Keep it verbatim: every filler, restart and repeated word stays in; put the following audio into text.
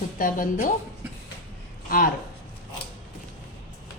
ಸುತ್ತ ಬಂದು ಆರು.